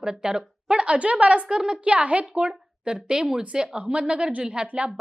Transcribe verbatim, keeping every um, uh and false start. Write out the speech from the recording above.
प्रत्यारोप. पण अजय बारसकर नक्की आहेत कोण? तर ते मूळचे अहमदनगर जिल्ह्यातल्या.